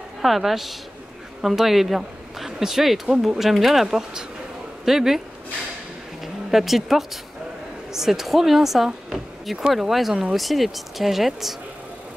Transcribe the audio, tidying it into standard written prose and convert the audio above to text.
Ah la vache. En même temps, il est bien. Mais celui-là, il est trop beau. J'aime bien la porte. Bébé. La petite porte. C'est trop bien ça. Du coup, à Leroy, ils en ont aussi des petites cagettes.